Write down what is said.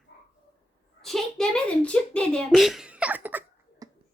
Çek demedim, çık dedim.